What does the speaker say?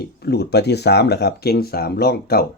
หลุดไปที่3แหละครับ เก่ง3ล่องเก้า